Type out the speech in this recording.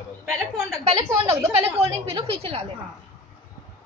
पहले फोन रख दो, पहले फोन रख दो, पहले cold drink P low, फिर चला लेना। हाँ।